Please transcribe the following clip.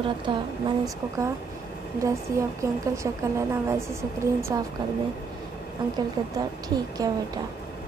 रहा था। मैंने इसको कहा जैसी आपकी अंकल शक्ल है ना वैसी स्क्रीन साफ़ कर दें। अंकल कहता ठीक है बेटा।